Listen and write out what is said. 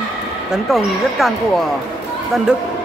Tấn công rất căng của Tân Đức.